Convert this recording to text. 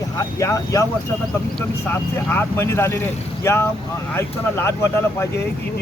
हा या या वर्षाचा कमीत कमी 7 ते 8 महिने झालेले. या आयुक्ताला लाज वाटायला पाहिजे की.